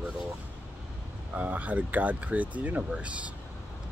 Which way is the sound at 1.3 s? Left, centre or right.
Centre.